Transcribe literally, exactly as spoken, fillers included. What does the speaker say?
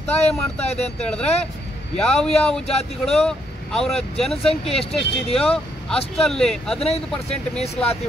ಒತ್ತಾಯ ಮಾಡ್ತಾ ಇದೆ ಅಂತ ಹೇಳಿದ್ರೆ, ಯಾವ ಯಾವ ಜಾತಿಗಳು ಅವರ ಜನಸಂಖ್ಯೆ ಎಷ್ಟೆಷ್ಟಿದೆಯೋ ಅಷ್ಟರಲ್ಲಿ ಹದಿನೈದು ಪರ್ಸೆಂಟ್ ಮೀಸಲಾತಿ.